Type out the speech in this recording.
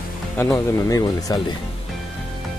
Ah, no, es de mi amigo Elizalde.